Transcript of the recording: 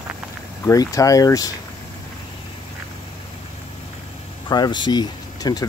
Great tires. Privacy tinted